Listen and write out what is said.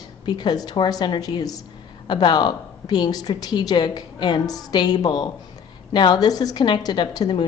because Taurus energy is about being strategic and stable. Now, this is connected up to the moon.